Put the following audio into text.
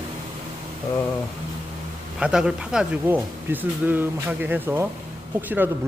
바닥을 파가지고 비스듬하게 해서 혹시라도 물